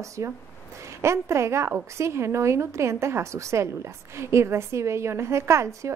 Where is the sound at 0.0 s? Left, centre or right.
Right.